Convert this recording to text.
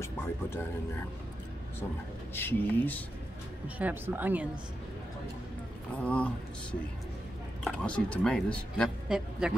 Bobby put that in there. Some cheese. You should have some onions. Let's see. I see tomatoes. Yep. They're